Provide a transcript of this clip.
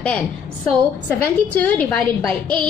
So, 72 divided by 8.